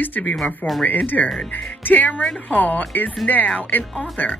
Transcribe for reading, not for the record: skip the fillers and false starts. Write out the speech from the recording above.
Used to be my former intern. Tamron Hall is now an author.